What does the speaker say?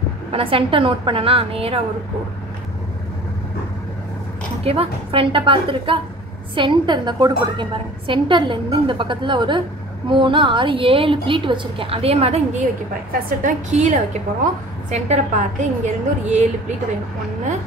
இப்போ நான் centre note பண்ணேன்னா நேராக ஒரு கோடு. ஓகேவா? ஃப்ரண்ட்டை பார்த்துருக்கா? சென்டர் இந்த கோடு போட்டிருக்கேன் பாருங்கள். சென்டர்லேருந்து இந்த பக்கத்தில் ஒரு 3 6 7 ப்ளீட் வச்சுருக்கேன். அதே மாதிரி தான் இங்கேயும் வைக்க போகிறேன். ஃபஸ்ட்டு தான் கீழே வைக்க போகிறோம். சென்டரை பார்த்து இங்கேருந்து ஒரு 7 ப்ளீட் வேணும். 1.